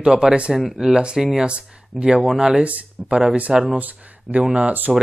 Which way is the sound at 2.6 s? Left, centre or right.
Right.